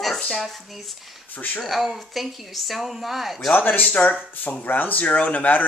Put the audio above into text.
This stuff and these. For sure. Oh, thank you so much. We all got to start from ground zero, no matter.